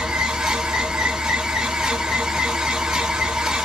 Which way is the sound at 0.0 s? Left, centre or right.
Centre.